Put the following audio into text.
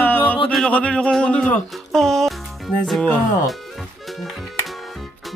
건들지 마, 건들지 마. 건들지 마. 네즈코.